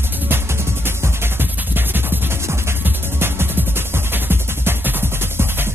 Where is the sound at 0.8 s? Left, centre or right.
Right.